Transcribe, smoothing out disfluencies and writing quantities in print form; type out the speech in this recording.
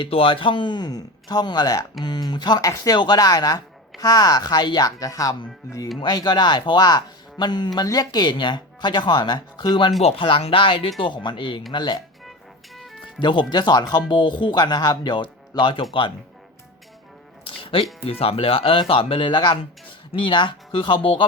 ตัวช่องอะไรอะช่อง Accel ก็ได้นะ ถ้าใครอยากจะทำหรือไม่ก็ได้ เพราะว่ามันเรียกเกรดไงเข้าใจความหมายไหมคือมันบวกพลังได้ด้วยตัวของมันเองนั่นแหละ เดี๋ยวผมจะสอน combo คู่กันนะครับ เดี๋ยวรอจบก่อน เฮ้ยหรือสอนไปเลยวะเออสอนไปเลยแล้วกัน นี่นะ คือ combo ก็